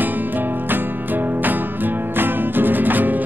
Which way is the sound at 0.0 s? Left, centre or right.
Right.